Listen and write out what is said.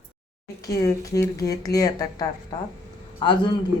खीर घेतली आता ताटात, अजून.